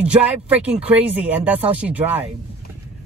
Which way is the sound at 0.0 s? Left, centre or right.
Centre.